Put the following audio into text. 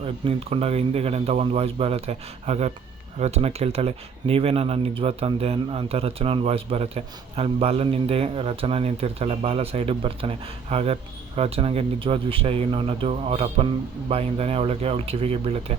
ನಿಂತ್ಕೊಂಡಾಗ ಹಿಂದೆಗಡೆಯಿಂದ ಒಂದು ವಾಯ್ಸ್ ಬರುತ್ತೆ. ಆಗ ರಚನಾ ಕೇಳ್ತಾಳೆ, ನೀವೇ ನನ್ನ ನಿಜವಾದ ತಂದೆ ಅಂತ ರಚನಾ ಒಂದು ವಾಯ್ಸ್ ಬರುತ್ತೆ. ಅಲ್ಲಿ ಬಾಲನ್ ಹಿಂದೆ ರಚನಾ ನಿಂತಿರ್ತಾಳೆ. ಬಾಲ ಸೈಡಿಗೆ ಬರ್ತಾನೆ. ಆಗ ರಚನಾಗೆ ನಿಜವಾದ ವಿಷಯ ಏನು ಅನ್ನೋದು ಅವ್ರ ಅಪ್ಪನ ಬಾಯಿಂದನೇ ಅವಳ ಕಿವಿಗೆ ಬೀಳುತ್ತೆ.